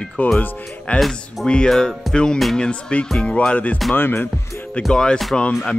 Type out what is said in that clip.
Because as we are filming and speaking right at this moment, the guys from